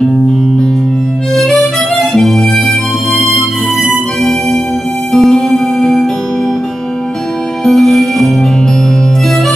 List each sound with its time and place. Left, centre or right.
1.3 s harmonica: centre
5.1 s music: centre
7.6 s music: centre